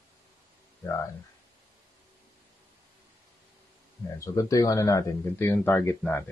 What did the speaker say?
Yan. Yan. So, ganito yung ano natin. Ganito yung target natin.